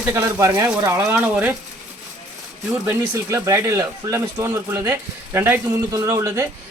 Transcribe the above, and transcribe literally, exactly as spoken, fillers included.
இந்த கலர் பாருங்கள். ஒரு அழகான ஒரு பியூர் பென்னி சில்கில் பிரைடலில் ஃபுல்லாமே ஸ்டோன் ஒர்க் உள்ளது. ரெண்டாயிரத்தி முந்நூற்றொண்ணூறுவா உள்ளது.